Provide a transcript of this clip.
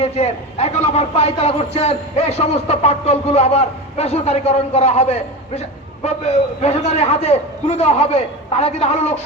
এখন আবার পায়তারা করছেন, এই সমস্ত পাটকলগুলো আবার বেসরকারীকরণ করা হবে, বেসরকারি হাতে তুলে দেওয়া হবে। তারা কি তাহলে লোক?